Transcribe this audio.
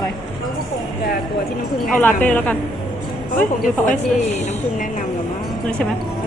เขาก็คงจะตัวที่น้ำผึ้งแนะนำ เอาลาเต้แล้วกัน เขาก็คงจะตัวที่น้ำผึ้งแนะนำหรือมั้ง นี่ใช่ไหม